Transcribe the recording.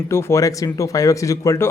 Into 4x into 5x is equal to.